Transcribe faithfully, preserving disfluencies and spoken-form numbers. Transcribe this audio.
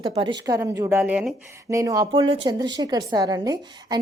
పరిష్కారం చూడాలి అని నేను అపోలో చంద్రశేఖర్ సార్ అండి. అండ్.